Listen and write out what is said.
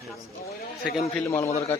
Second field মাল বাঁধার কাজ।